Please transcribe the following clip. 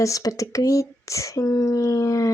25 квітня.